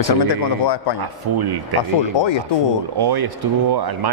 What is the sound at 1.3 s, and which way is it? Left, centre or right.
Speech, right.